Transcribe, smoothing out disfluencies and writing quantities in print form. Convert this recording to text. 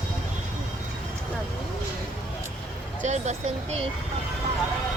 चल बसंती.